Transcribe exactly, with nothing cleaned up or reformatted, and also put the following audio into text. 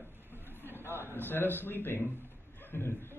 Instead of sleeping,